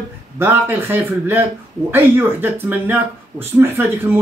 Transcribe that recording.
باقي الخير في البلاد، واي وحده تمناك وسمح في هذيك.